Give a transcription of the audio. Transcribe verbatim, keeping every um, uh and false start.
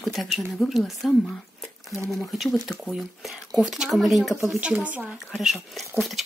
Также она выбрала сама. Сказала: мама, хочу вот такую. Кофточка Мама, маленько получилась. Хорошо. Кофточка.